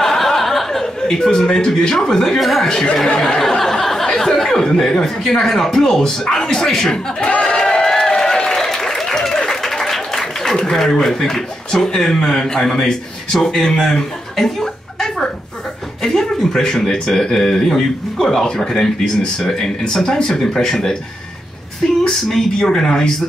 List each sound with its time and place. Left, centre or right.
0.0 s a sound: centre
1.0 s speech: centre
2.4 s speech: centre
2.7 s speech: centre
7.4 s a sound: centre
16.0 s speech: centre